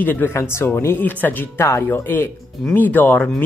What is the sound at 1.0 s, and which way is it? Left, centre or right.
Speech, left.